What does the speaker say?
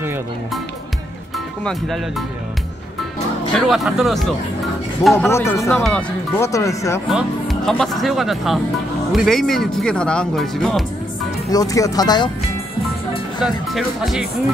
죄송해요, 너무. 조금만 기다려주세요. 재료가 다 떨어졌어. 뭐가 떨어졌어요? 존나 많아 지금. 뭐가 떨어졌어요? 어? 감바스, 새우관자 다. 우리 메인 메뉴 두 개 다 나간 거예요 지금? 어. 이제 어떻게 해요? 닫아요? 일단 재료 다시.